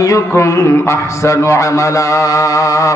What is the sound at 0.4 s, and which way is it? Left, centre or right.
A man's voice, left.